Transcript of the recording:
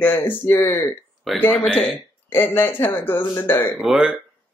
That's your gamer tag. At nighttime, it glows in the dark. What?